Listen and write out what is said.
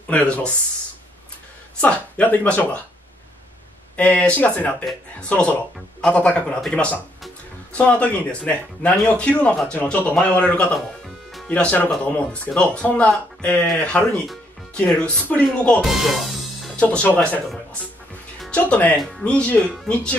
お願いいたします。さあ、やっていきましょうか。4月になってそろそろ暖かくなってきました。その時にですね、何を着るのかっていうのをちょっと迷われる方もいらっしゃるかと思うんですけど、そんな、春に着れるスプリングコートを今日はちょっと紹介したいと思います。ちょっとね、日中